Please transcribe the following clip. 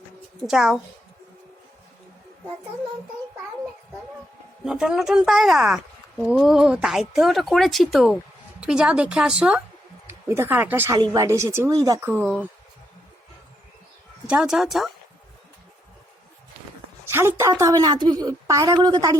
যাও। নতুন নতুন পায়রা। ও তাই তো, ওটা করেছি তো। তুমি যাও দেখে আসো। ওই দেখো আর একটা শালিক বার্ড এসেছে, ওই দেখো। যাও যাও যাও, শালিক তাড়াতে হবে না, তুমি পায়রাগুলোকে তাড়িয়ে।